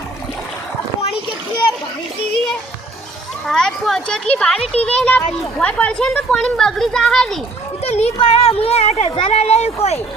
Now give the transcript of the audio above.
પાણી કેટલું હે? ભારી ટીવી હે. હા, કેટલી ભારે ટીવી હે, ભોય પડશે ને તો પાણી બગડી જાહે ની. એ તો નહીં પડે, હું 8000 લઈ કોઈ.